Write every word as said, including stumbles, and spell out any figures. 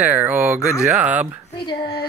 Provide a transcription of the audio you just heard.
There. Oh, good job. We did.